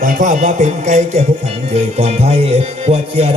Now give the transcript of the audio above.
ปานความว่าเป็นไก่แก่ผู้ขันเยยก่อนไพ่ปวดเชีย